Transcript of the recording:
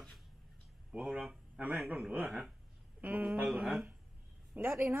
Ủa hold on. À, mấy ăn có nửa hả? 1/4 hả? Đó đi nó.